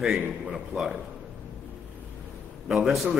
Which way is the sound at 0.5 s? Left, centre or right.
Centre.